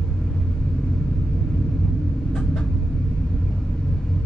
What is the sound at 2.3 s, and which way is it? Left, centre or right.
Vehicle, centre.